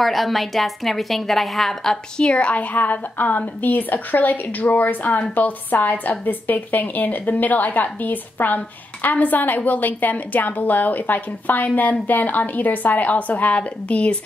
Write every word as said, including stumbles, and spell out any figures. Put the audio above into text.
Part of my desk and everything that I have up here, I have um, these acrylic drawers on both sides of this big thing in the middle. I got these from Amazon. I will link them down below if I can find them. Then on either side I also have these